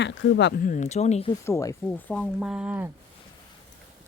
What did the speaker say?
คือแบบช่วงนี้คือสวยฟูฟ่องมาก